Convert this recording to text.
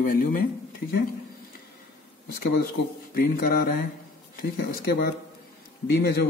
Value में, ठीक है। उसके बाद उसको प्रिंट करा रहे हैं, ठीक है। उसके बाद बी में जो।